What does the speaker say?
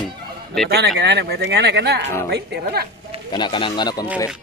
Kana kana kana kana kana 20 ra na. Kana kanang ano concrete.